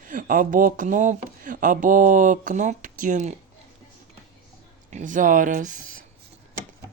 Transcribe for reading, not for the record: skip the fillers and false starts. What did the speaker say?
Або кнопки. Зараз.